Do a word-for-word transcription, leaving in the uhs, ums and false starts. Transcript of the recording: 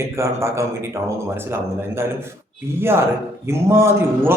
ഉണ്ടാക്കാൻ വേണ്ടിയിട്ടാണോ എന്ന് മനസ്സിലാവുന്നില്ല. എന്തായാലും പി ആർ ഇമ്മാതിരി ഊള.